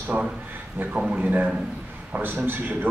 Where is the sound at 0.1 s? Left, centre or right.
Right.